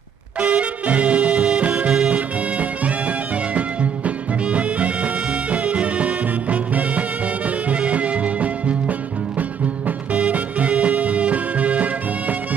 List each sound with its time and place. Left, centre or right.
0.4 s music: right
4.5 s music: right